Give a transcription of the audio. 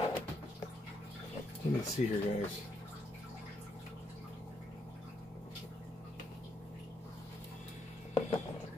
Let me see here, guys.